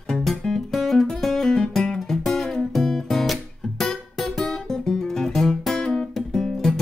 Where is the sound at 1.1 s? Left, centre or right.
Centre.